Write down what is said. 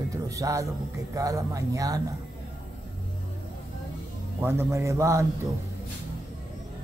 Destrozado porque cada mañana, cuando me levanto,